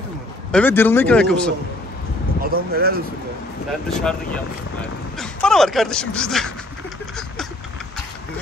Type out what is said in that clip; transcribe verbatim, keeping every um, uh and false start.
Evet, Daryl Maker ayakkabısı. Adam helal olsun ya. Sen dışarıda giyiyormuşsun ayakkabı. Para var kardeşim bizde.